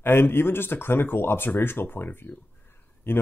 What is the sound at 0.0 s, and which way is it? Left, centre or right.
Speech, left.